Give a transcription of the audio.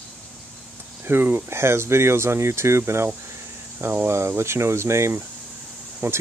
who has videos on YouTube, and I'll let you know his name once